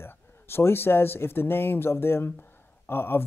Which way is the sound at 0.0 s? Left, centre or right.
Left.